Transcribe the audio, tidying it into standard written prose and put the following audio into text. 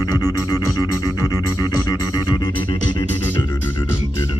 (no speech)